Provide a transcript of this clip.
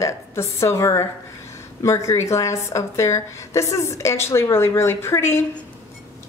The silver mercury glass up there. This is actually really, really pretty.